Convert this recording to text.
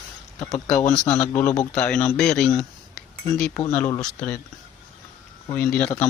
Kapag ka once na naglulubog tayo ng bearing, hindi po nalulustret o hindi natatama.